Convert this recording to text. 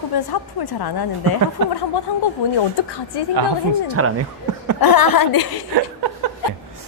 보면서 하품을 잘 안 하는데 하품을 한번 한 거 보니 어떡하지 생각을 했는데. 잘 안 해요? 아, 네.